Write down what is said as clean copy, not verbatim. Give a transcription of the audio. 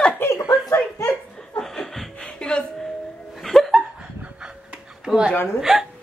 He goes like this. He goes. Oh, Jonathan?